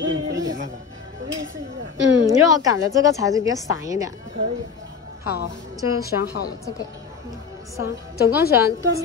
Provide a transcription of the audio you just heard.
嗯，因为我感觉这个材质比较散一点。可以。好，这个选好了，这个三，总共选。